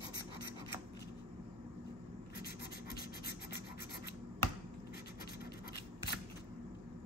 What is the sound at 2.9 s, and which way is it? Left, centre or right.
Scratch, left.